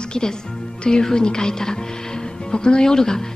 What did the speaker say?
好きですというふうに書いたら、僕の夜が。